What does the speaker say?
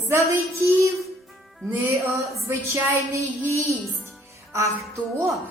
Залетів не звичайний гість. А хто?